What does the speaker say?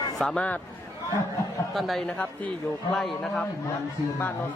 สามารถ ท่านใดนะครับที่อยู่ใกล้นะครับ บ้านโนน